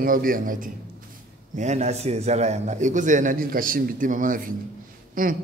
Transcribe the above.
Nga obi yanga te, mais na asi ezaka yanga, ekozala Nadine Kashimbi te, mama na Vini.